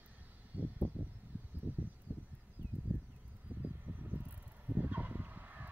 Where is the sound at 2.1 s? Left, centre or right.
Left.